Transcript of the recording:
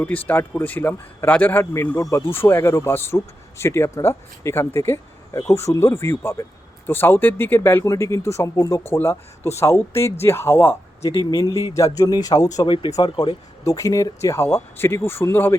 ভিডিওটি স্টার্ট করেছিলাম Rajarhat main road বা 211 বাস রুট, সেটি আপনারা এখান থেকে খুব সুন্দর ভিউ পাবেন। তো সাউথের দিকের ব্যালকনিটি কিন্তু সম্পূর্ণ খোলা। তো সাউথের যে হাওয়া, যেটি মেনলি যার জন্যই সাউথ সবাই প্রেফার করে, দক্ষিণের যে হাওয়া সেটি খুব সুন্দরভাবে।